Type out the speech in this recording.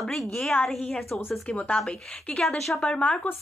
खबरें ये आ रही है सोर्सेज के मुताबिक कि क्या दिशा परमार को